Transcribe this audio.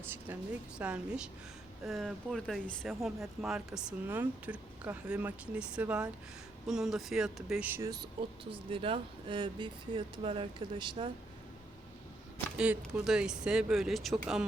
Gerçekten de güzelmiş. Burada ise Homet markasının Türk kahve makinesi var. Bunun da fiyatı 530 lira bir fiyatı var arkadaşlar. Evet, burada ise böyle çok ama.